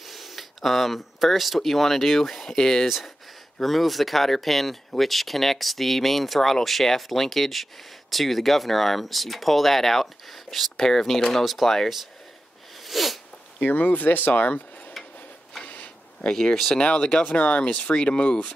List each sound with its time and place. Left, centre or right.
0.0 s speech: centre
3.6 s speech: centre
12.8 s sneeze: centre
13.6 s speech: left
15.6 s a sound: left
16.3 s speech: centre
16.7 s speech: left
17.2 s speech: left
17.9 s speech: left